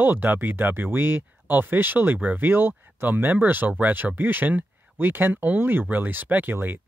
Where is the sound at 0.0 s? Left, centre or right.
Right.